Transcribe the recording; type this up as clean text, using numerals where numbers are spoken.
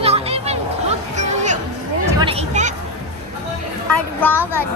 Not even cooked. Do you want to eat that? I'd rather.